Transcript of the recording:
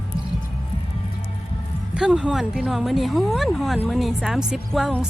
เทิงฮ้อนพี่น้องมื้อนี้ฮ้อนฮ้อนมื้อนี้30กว่าอง